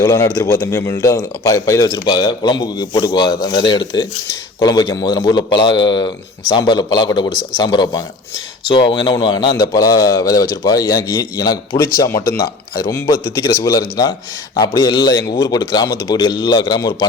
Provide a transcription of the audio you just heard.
எவ்வளோ வேணால் எடுத்துகிட்டு போ தம்பி அப்படின்ட்டு பையில் வச்சுருப்பாங்க. குழம்புக்கு போட்டுக்குவாங்க. விதைய எடுத்து குழம்பு வைக்கும் போது நம்ம ஊரில் பலா சாம்பாரில் பலாக்கொட்டை போட்டு சாம்பார் வைப்பாங்க. ஸோ அவங்க என்ன பண்ணுவாங்கன்னா அந்த பலா விதை வச்சுருப்பாங்க. எனக்கு பிடிச்சா மட்டும்தான். அது ரொம்ப தித்திக்கிற சுவையில் இருந்துச்சுன்னா நான் அப்படியே எல்லா எங்கள் ஊர் போட்டு கிராமத்து போய்ட்டு எல்லா கிராமம் ஒரு.